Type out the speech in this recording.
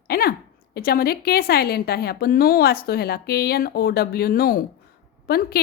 आहे ना? याच्यामध्ये के सायलेंट आहे. आपण नो वाचतो ह्याला, KNOW, no, पण के.